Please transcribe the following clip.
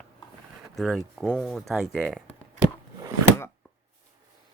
들어있고, 자, 이제.